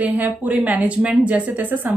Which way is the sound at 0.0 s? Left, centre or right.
Right.